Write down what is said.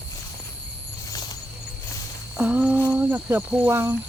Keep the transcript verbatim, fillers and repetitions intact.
โอ้ยมะเขือพวง